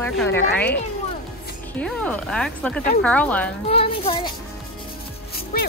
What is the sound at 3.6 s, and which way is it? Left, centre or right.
Speech, centre.